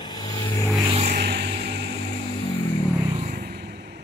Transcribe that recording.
(no speech)